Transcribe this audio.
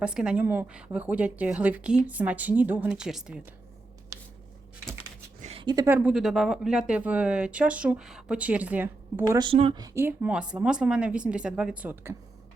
Паски на ньому виходять гливкі, смачні, довго не черствіють. І тепер буду додавати в чашу по черзі борошно і масло. Масло у мене 82%.